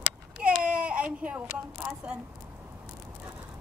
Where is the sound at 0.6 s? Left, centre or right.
Centre.